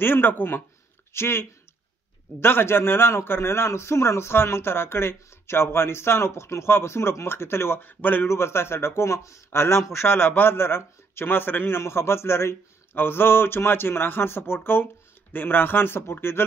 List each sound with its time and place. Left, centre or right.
0.0 s a man's voice: left
8.0 s a man's voice: left
8.3 s a man's voice: left
10.0 s speech: left